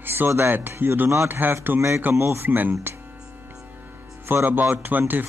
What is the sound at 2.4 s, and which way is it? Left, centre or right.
Speech, right.